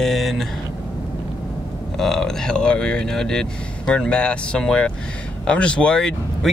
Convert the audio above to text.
In, where the hell are we right now, dude? We're in Mass somewhere. I'm just worried. We